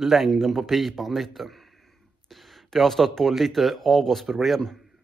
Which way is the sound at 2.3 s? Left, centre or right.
Centre.